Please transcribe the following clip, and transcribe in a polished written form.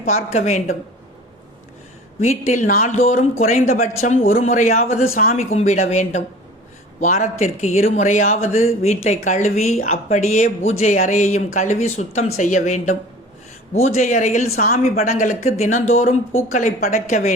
பார்க்க வேண்டும். வீட்டில் நாள்தோறும் குறைந்தபட்சம் ஒரு முறையாவது சாமி கும்பிட வேண்டும். வாரத்திற்கு இருமுறையாவது வீட்டை கழுவி அப்படியே பூஜை அறையையும் கழுவி சுத்தம் செய்ய வேண்டும். பூஜை அறையில் சாமி படங்களுக்கு தினந்தோறும் பூக்களை படைக்க வேண்டும்.